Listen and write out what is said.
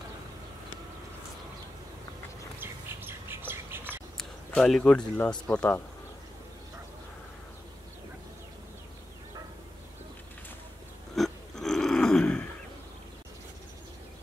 कालीकोट जिल्ला अस्पताल।